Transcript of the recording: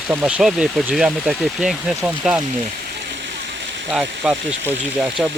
W Tomaszowie podziwiamy takie piękne fontanny. Tak, patrzysz, podziwia. Chciałbyś